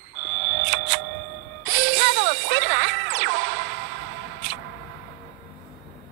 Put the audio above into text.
カードを伏せるわ。